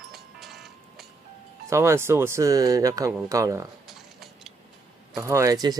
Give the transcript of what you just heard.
召唤15次要看广告了，然后接下。